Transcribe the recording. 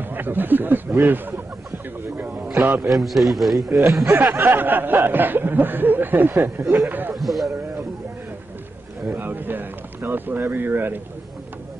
With Club MTV. Okay. Tell us whenever you're ready.